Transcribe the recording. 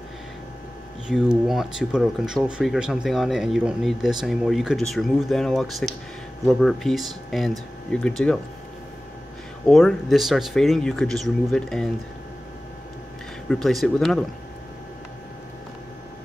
You want to put a KontrolFreek or something on it and you don't need this anymore, you could just remove the analog stick rubber piece and you're good to go. Or this starts fading, you could just remove it and replace it with another one.